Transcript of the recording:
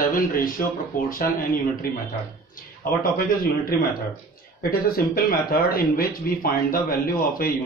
7 ratio, proportion and unitary method. Our topic is unitary method. It is a simple method in which we find the value of a